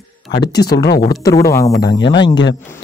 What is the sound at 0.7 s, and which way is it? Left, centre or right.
Speech, left.